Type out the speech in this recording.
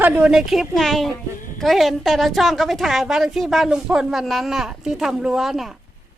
เขาดูในคลิปไงเขาเห็นแต่ละช่องก็ไปถ่ายบ้านที่บ้านลุงพลวันนั้นน่ะ ที่ทำรั้วน่ะ